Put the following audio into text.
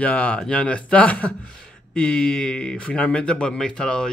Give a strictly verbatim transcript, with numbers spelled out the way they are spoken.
Ya, ya no está. Y finalmente pues me he instalado.